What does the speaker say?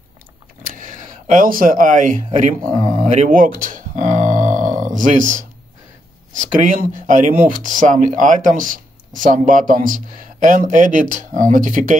Also, I reworked this screen. I removed some items, some buttons, and added notification.